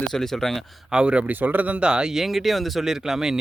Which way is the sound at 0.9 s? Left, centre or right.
Right.